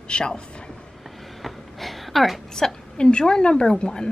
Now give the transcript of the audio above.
shelf. All right, so in drawer number 1,